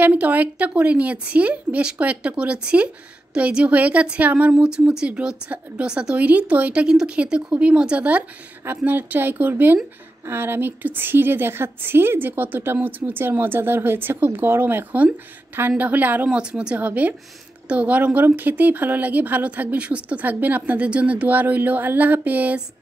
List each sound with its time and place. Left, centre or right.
0.0 s a woman's voice: centre
4.6 s a woman's voice: centre